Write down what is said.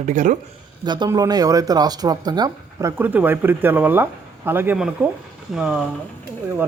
రెడ్డి గారు గతంలోనే ఎవరైతే రాష్ట్ర వ్యాప్తంగా ప్రకృతి వైపరీత్యాల వల్ల అలాగే మనకు.